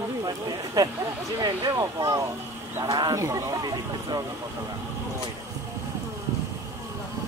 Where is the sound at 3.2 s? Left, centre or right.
Right.